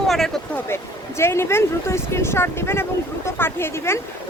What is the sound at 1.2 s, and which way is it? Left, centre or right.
Speech, left.